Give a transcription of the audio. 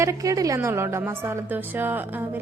തിരക്കേടില്ല എന്നുള്ളൂ കേട്ടോ. മസാല ദോശ.